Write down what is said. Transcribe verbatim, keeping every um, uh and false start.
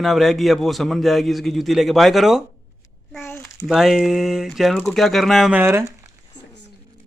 अब रह गई, अब वो समन जाएगी इसकी जूती लेके। बाय करो, bye bye. Channel को क्या करना है उमैर?